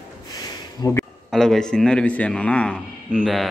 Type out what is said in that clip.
Okay, hello guys, இன்னொரு விஷயம் என்னென்னா, இந்த